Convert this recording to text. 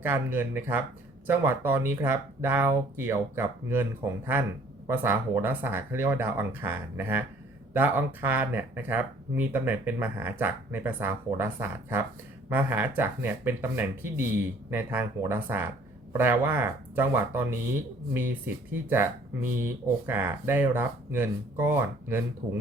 การเงินนะครับ จังหวัดตอนนี้ครับ ดาวเกี่ยวกับเงินของท่าน ภาษาโหราศาสตร์เขาเรียกว่าดาวอังคารนะฮะดาวอังคารเนี่ยนะครับมีตำแหน่งเป็นมหาจักรในภาษาโหราศาสตร์ครับ มหาจักรเนี่ยเป็นตำแหน่งที่ดีในทางโหราศาสตร์ แปลว่าจังหวัดตอนนี้มีสิทธิ์ที่จะมีโอกาสได้รับเงินก้อนเงินถุง